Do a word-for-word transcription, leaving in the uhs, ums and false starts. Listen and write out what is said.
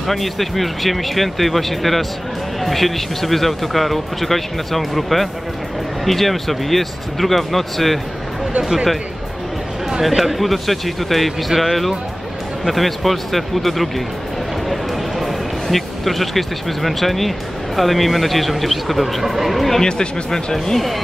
Kochani, jesteśmy już w Ziemi Świętej, właśnie teraz wysiedliśmy sobie z autokaru, poczekaliśmy na całą grupę. Idziemy sobie, jest druga w nocy tutaj, e, tak, pół do trzeciej tutaj w Izraelu, natomiast w Polsce pół do drugiej. Nie, troszeczkę jesteśmy zmęczeni, ale miejmy nadzieję, że będzie wszystko dobrze. Nie jesteśmy zmęczeni.